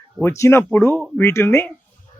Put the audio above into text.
వచ్చినప్పుడు వీటిని.